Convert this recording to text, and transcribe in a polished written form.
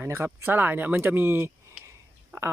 นะครับสาหร่ายเนี่ยมันจะมี